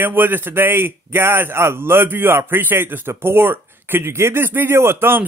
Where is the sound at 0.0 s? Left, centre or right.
Right.